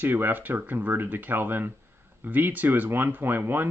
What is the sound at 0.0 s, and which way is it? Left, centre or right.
Speech, right.